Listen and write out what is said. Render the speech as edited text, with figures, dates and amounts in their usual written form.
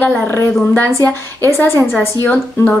La redundancia, esa sensación